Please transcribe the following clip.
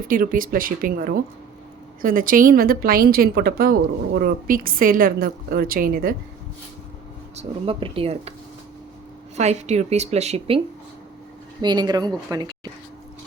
₹50 plus shipping வரும். So இந்த chain வந்து ப்ளைன் செயின் போட்டப்போ ஒரு பீக் சேலில் இருந்த ஒரு செயின் இது. ஸோ ரொம்ப ப்ரிட்டியாக இருக்குது. ₹550 plus shipping. வேணுங்கிறவங்க புக் பண்ணிக்கலாம்.